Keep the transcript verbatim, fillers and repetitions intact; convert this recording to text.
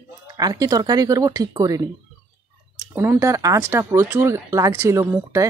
আর কি তরকারি করব ঠিক করিনি। উনুনটার আঁচটা প্রচুর লাগছিল মুখটায়।